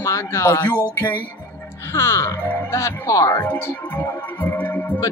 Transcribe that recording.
My God. Are you okay? Huh, that part. But